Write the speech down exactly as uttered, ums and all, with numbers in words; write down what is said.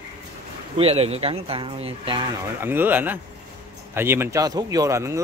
Quý vị đừng có cắn tao nha cha nội, ảnh ngứa ảnh á. Tại vì mình cho thuốc vô là nó ngứa.